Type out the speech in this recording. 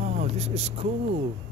Wow, this is cool.